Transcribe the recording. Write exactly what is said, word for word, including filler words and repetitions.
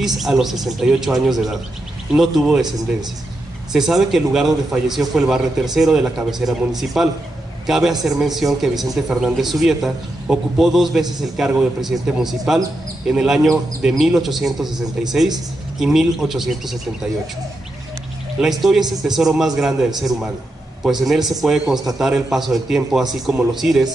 A los sesenta y ocho años de edad. No tuvo descendencia. Se sabe que el lugar donde falleció fue el barrio tercero de la cabecera municipal. Cabe hacer mención que Vicente Fernández Zubieta ocupó dos veces el cargo de presidente municipal en el año de mil ochocientos sesenta y seis y mil ochocientos setenta y ocho. La historia es el tesoro más grande del ser humano, pues en él se puede constatar el paso del tiempo, así como los ires.